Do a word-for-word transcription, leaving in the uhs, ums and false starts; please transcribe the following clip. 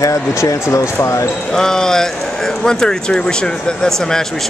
Had the chance of those five. Uh, one thirty-three, we should. That's the match we should.